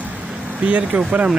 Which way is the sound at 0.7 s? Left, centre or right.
Right.